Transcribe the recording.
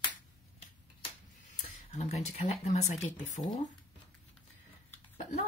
And I'm going to collect them as I did before. But